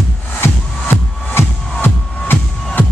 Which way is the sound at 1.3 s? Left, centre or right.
Left.